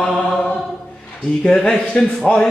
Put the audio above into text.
Die Gerechten freuen.